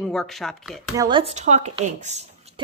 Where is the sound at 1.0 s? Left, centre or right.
Right.